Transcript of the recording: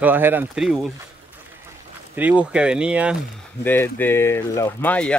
Todas eran tribus, tribus que venían desde los mayas.